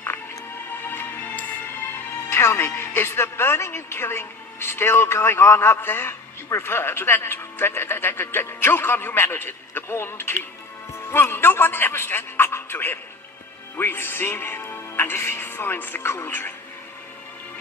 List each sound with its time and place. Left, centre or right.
0.8 s a man's voice: left